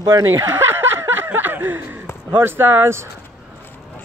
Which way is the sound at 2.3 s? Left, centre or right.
Right.